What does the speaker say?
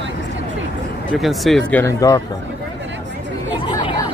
You can see it's getting darker.